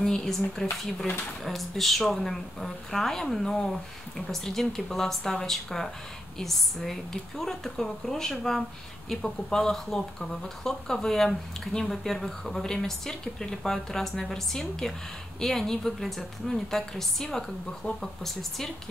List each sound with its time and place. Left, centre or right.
0.0 s a woman's voice: centre